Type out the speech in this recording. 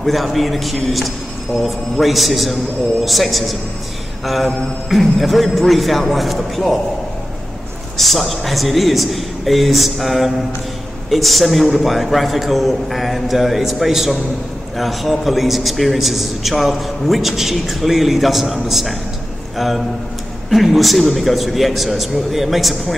Without being accused of racism or sexism. A very brief outline of the plot, such as it is, is it's semi-autobiographical, and it's based on Harper Lee's experiences as a child, which she clearly doesn't understand. We'll see when we go through the excerpts. It makes a point.